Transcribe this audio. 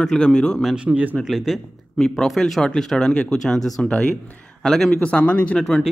అన్నట్లుగా మీరు మెన్షన్ చేసినట్లయితే మీ profile short list అవడానికి ఎక్కువ ఛాన్సెస్ ఉంటాయి. అలాగే మీకు సంబంధించినటువంటి